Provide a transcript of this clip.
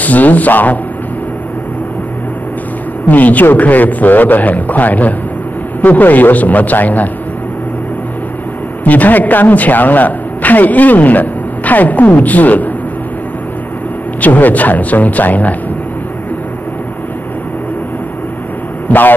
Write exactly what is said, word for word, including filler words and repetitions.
执着，你就可以活得很快乐，不会有什么灾难。你太刚强了，太硬了，太固执了，就会产生灾难。老。